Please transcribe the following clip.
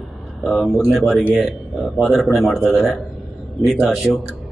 ಮೊದಲನೇ ಬಾರಿಗೆ ಪಾದಾರ್ಪಣೆ ಮಾಡ್ತಾ ಇದ್ದಾರೆ ನೀತಾ ಅಶೋಕ್.